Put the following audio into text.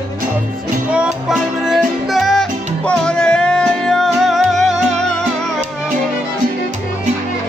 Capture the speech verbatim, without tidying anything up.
Su copa y brinde por ella.